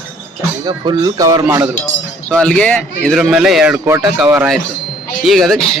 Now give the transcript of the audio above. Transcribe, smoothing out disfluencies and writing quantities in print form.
ಈಗ full cover ಮಾಡಿದ್ರು. So ಅಲ್ಲಿಗೆ ಇದ್ರ ಮೇಲೆ ಎರಡು ಕೋಟ ಕವರ್ ಆಯಿತು. ಈಗ ಅದಕ್ಕೆ.